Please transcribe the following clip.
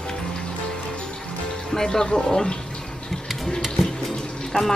May bagoong.